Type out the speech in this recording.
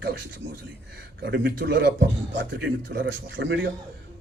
Collections mostly. కాబట్టి మిత్రులారా, పాత్రికేయ మిత్రులారా, సోషల్ మీడియా.